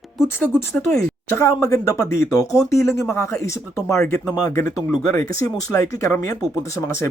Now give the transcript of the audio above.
Goods na goods na to eh. Tsaka ang maganda pa dito, konti lang yung makakaisip na tumarget ng mga ganitong lugar eh. Kasi most likely karamihan pupunta sa mga